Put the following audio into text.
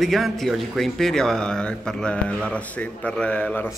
Briganti, oggi qui a Imperia per la rassegna.